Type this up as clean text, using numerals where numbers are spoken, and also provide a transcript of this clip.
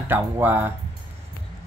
Trọng và.